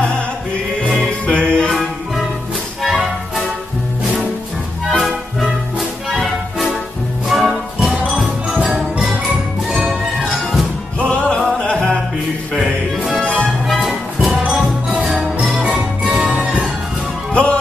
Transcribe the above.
Happy face. Put on a happy face. Put